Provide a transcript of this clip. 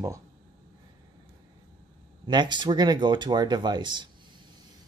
Next, we're going to go to our device.